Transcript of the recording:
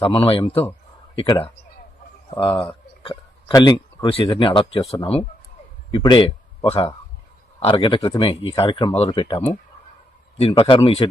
సమన్వయంతో ఇక్కడ culling ప్రొసీజర్ని adapt చేస్తున్నాము. ఇప్పుడే ఒక అరగంట క్రితమే ఈ కార్యక్రమం మొదలుపెట్టాము. దీని ప్రకారం ఈ చెట్లు.